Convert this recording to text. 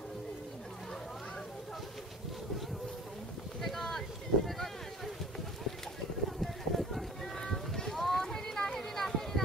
제가 혜린아, 혜린아, 혜린아.